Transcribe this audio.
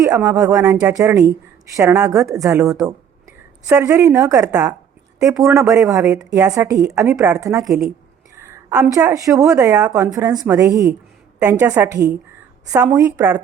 आम्हा भगवानांच्या चरणी शरणागत झालो होतो. सर्जरी न करता ते पूर्ण बरे व्हावेत यासाठी आम्ही प्रार्थना केली. आमच्या शुभोदया कॉन्फरन्समध्येही त्यांच्यासाठी सामूहिक प्रार्थना.